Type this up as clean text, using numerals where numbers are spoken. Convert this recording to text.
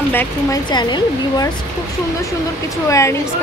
Back to my channel viewers. খুব সুন্দর সুন্দর কিছু ইয়াররিংস।